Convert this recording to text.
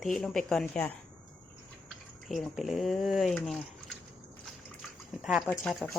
เทลงไปก่อนจ้ะ เทลงไปเลยเนี่ย ภาพก็ชัดก็ข